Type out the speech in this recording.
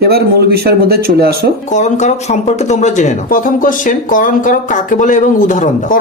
এবার মূল বিষয়ের মধ্যে চলে আসো। করণকারক সম্পর্কে তোমরা জেনে নাও। প্রথম কোশ্চেন, করণকারক কাকে বলে এবং উদাহরণ দাও।